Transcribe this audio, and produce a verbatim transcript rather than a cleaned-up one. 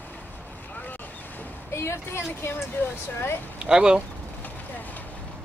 Hey, you have to hand the camera to us, alright? I will. Okay.